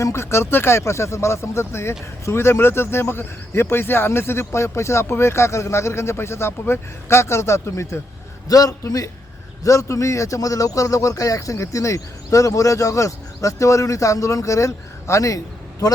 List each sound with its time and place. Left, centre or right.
0.0 s speech: left
8.4 s a man's voice: left
9.6 s speech: left